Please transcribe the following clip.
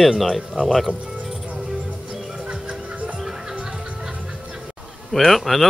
Knife. I like them. Well, I know.